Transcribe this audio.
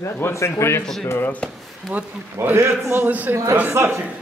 Вот Сень приехал первый раз. Вот. Молодец! Малыши. Красавчик!